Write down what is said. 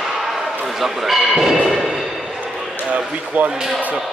What is up with our hitters? Week one, we took